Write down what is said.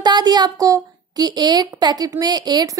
बता दिया आपको कि एक पैकेट में 8।